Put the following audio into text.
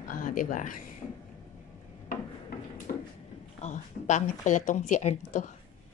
Ah, 'di ba? Oh, pangit pala tong CR na to.